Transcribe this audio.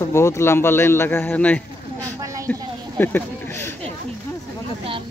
बहुत लंबा लाइन लगा है नहीं।